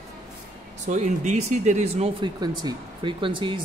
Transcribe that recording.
So in DC there is no frequency. Frequency is